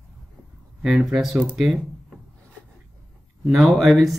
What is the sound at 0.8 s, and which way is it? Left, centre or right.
Speech, centre.